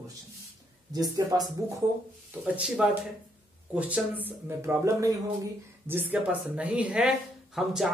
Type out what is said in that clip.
Question. जिसके पास book हो तो अच्छी बात है, क्वेश्चंस में प्रॉब्लम नहीं होगी। जिसके पास नहीं है, हम चाह।